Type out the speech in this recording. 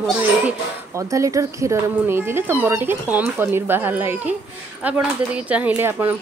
ମୋର ଏଇଠି ଅଧା ଲିଟର କ୍ଷୀରରେ ମୁଁ ନେଇଥିଲି, ତ ମୋର ଟିକେ କମ୍ ପନିର ବାହାରିଲା ଏଇଠି। ଆପଣ ଯଦି ଚାହିଁଲେ ଆପଣ।